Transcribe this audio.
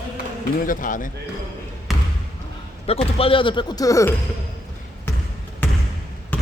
민호 혼자 다 하네. 백코트 빨리 해야 돼, 백코트.